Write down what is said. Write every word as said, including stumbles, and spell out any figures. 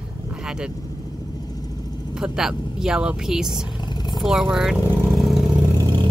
I had to put that yellow piece forward.